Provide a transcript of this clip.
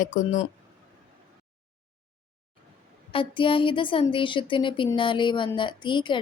അത്യാഹിത സന്ദേശത്തിന് പിന്നാലെ വന്ന തീ.